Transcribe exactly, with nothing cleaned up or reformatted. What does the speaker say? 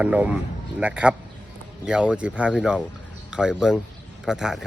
นมนะครับ เดี๋ยวจิพาพี่น้องคอยเบิ้งพระธาตุครับ